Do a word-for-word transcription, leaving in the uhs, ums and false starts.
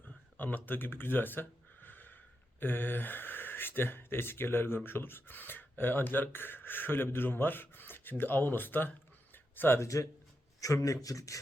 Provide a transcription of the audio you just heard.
Anlattığı gibi güzelse ee, işte değişik yerler görmüş oluruz. Ee, ancak şöyle bir durum var. Şimdi Avanos'ta sadece çömlekçilik.